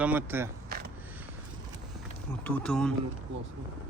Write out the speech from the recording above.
Замете. Отут он. Класно.